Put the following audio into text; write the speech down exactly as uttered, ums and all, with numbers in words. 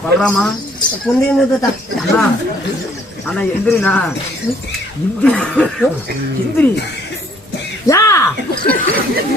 பலராமா. புந்தி முத்துட்டா. அண்ணா, அண்ணா, எந்திரிண்ணா, எந்திரி, எந்திரி. யா.